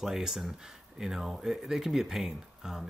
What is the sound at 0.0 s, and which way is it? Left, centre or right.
Speech, centre.